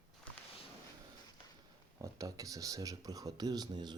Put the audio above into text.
Отак я це все вже прихватив знизу.